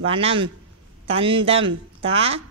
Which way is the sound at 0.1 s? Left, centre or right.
Centre.